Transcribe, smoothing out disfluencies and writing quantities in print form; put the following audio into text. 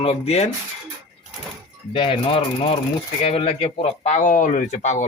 নখ দিয়েন দেখে নর নর মুস্তি খাইবার লাগিয়ে পুরো পাগল হয়েছে, পাগল।